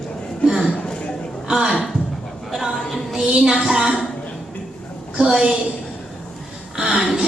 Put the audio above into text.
อ่านกลอนอันนี้นะคะ เคย อ่าน